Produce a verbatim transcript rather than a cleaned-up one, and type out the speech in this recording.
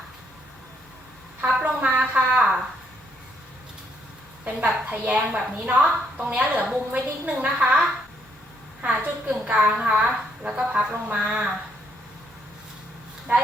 พับลงมาค่ะ เป็นแบบทะแยงแบบนี้เนาะ ตรงนี้เหลือมุมไว้นิดนึงนะคะ หาจุดกึ่งกลางนะคะ แล้วก็พับลงมา